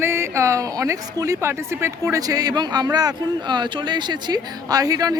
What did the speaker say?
অনেক স্কুলই পার্টিসিপেট করেছে এবং আমরা এখন চলে এসেছি আহিরন।